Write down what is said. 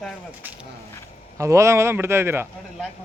ಅದು ಹೋದಂಗೆ ಹೋದಂಗೆ ಬಿಡ್ತಾ ಇದ್ದೀರಾ. ನೋಡ್ರಿ, ಲಾಕ್.